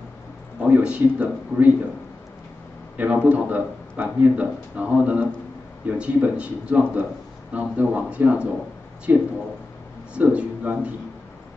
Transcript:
哦，有新的 Grid，有没有不同的版面的？然后呢，有基本形状的。然后我们再往下走，箭头、社群软体。